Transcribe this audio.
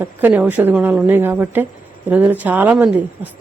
చక్కని ఔషధ గుణాలు ఉన్నాయి కాబట్టి ఈ రోజుల్లో చాలామంది.